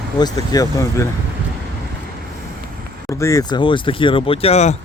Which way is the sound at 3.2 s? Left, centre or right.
Centre.